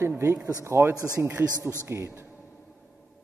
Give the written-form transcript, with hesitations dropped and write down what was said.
Den Weg des Kreuzes in Christus geht.